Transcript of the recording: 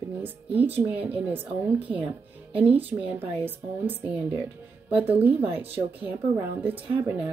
Each man in his own camp, and each man by his own standard. But the Levites shall camp around the tabernacle.